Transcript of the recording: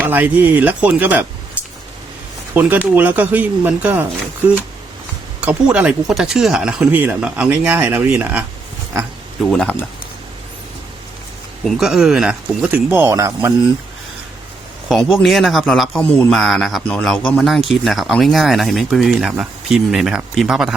อะไรที่และคนก็แบบ คนก็ดูแล้วก็เฮ้ยมันก็คือ เขาพูดอะไรกูก็จะเชื่อนะคุณพี่นะเอาง่ายๆนะพี่นะอ่ะดูนะครับนะ ผมก็นะผมก็ถึงบอกนะมัน ของพวกนี้นะครับ เรารับข้อมูลมานะครับเนาะเราก็มานั่งคิดนะครับ เอาง่ายๆนะเห็นไหมพี่นะครับนะพิมพ์เห็นไหมครับพิมพ์พระประธาน